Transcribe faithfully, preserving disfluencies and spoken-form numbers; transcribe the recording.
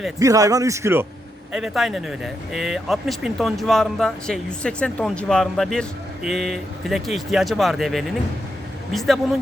Evet. Bir hayvan üç kilo. Evet, aynen öyle. E, altmış bin ton civarında, şey yüz seksen ton civarında bir e, pleke ihtiyacı var develinin. Biz de bunun